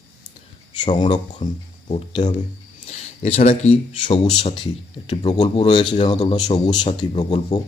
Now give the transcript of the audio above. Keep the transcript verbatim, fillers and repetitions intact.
সংরক্ষণ পড়তে হবে। এছাড়া কি সবুজ সাথী একটি প্রকল্প রয়েছে, জানো তোমরা, সবুজ সাথী প্রকল্প।